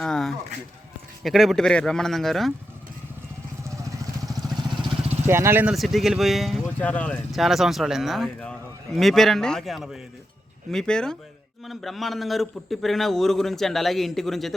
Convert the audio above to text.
ఎక్కడే పుట్టి పెరిగారు బ్రహ్మానందం గారు? ఎన్నాళ్ళైంది సిటీకి వెళ్ళిపోయి? చాలా సంవత్సరాలు అయిందా? మీ పేరండి? మీ పేరు? మనం బ్రహ్మానందం గారు పుట్టి పెరిగిన ఊరు గురించి అండ్ అలాగే ఇంటి గురించి అయితే.